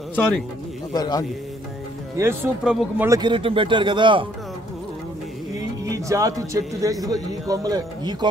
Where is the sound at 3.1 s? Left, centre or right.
Centre.